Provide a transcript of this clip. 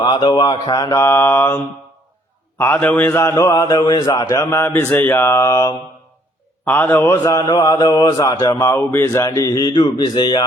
Āsavakkhandhā. Āsavañca no āsavañca dhammapaccayā. Āsavo ca no āsavo ca dhammā uppajjanti hetupaccayā.